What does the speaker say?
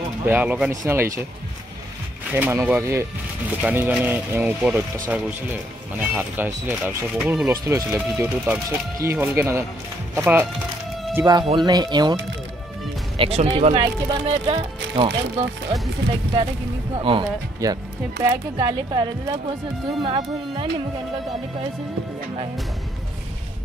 বেয়া লগা নিচিনা লাগিছে। সেই মানুহগৰাকী দোকানীজনে এওঁৰ ওপৰত অত্যাচাৰ কৰিছিলে, মানে হাত উঠাইছিলে, তাৰপিছত বহুত হুলস্থুল হৈছিলে ভিডিঅ'টো। তাৰপিছত কি হ'লগৈ নাজানো, তাৰপৰা কিবা হ'লনে এওঁৰ একশ্যন কিবা? মাইকী মানুহ এটা তেওঁক 10 টকা দিছিলে কিবা এটা কিনি খুৱাবলৈ। ইয়াক সেই বেয়াকে গালি পাৰে, তেতিয়া কৈছে তোৰ মা ভনী নাই নি, মোক এনেকুৱা গালি পাৰিছে যে তেতিয়া মাৰিলে।